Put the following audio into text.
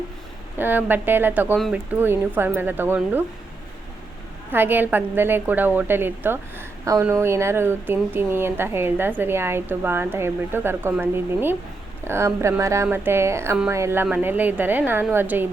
ಬಟ್ಟೆ ಎಲ್ಲ ತೊಗೊಂಬಿಟ್ಟು, ಯೂನಿಫಾರ್ಮ್ ಎಲ್ಲ ತೊಗೊಂಡು, ಹಾಗೆ ಅಲ್ಲಿ ಪಕ್ಕದಲ್ಲೇ ಕೂಡ ಹೋಟೆಲ್ ಇತ್ತು. ಅವನು ಏನಾದ್ರು ತಿಂತೀನಿ ಅಂತ ಹೇಳ್ದ. ಸರಿ ಆಯಿತು ಬಾ ಅಂತ ಹೇಳಿಬಿಟ್ಟು ಕರ್ಕೊಂಬಂದಿದ್ದೀನಿ. ಭ್ರಮರ ಮತ್ತು ಅಮ್ಮ ಎಲ್ಲ ಮನೆಯಲ್ಲೇ ಇದ್ದಾರೆ. ನಾನು ಅಜ್ಜ.